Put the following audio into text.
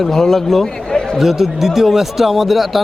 ভালো লাগলো, যেহেতু দ্বিতীয় ম্যাচটা আমাদের।